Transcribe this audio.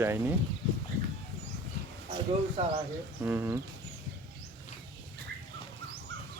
અહીંની. આ ગૌશાળા છે. હમ હમ.